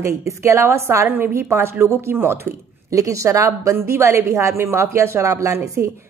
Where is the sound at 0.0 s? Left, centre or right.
Right.